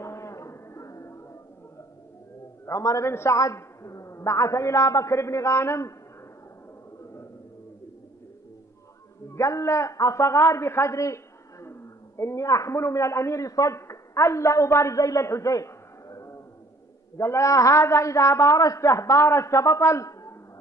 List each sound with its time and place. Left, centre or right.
0.0 s a sound: left
2.6 s a man's voice: left
3.1 s a man's voice: left
3.3 s a man's voice: left
7.0 s a sound: left
9.3 s a man's voice: left